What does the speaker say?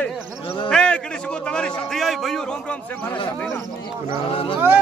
એ ગણેશ તમારી સાથે આવી ભાઈઓ, રોમ રોમ છે મારા સાથીના.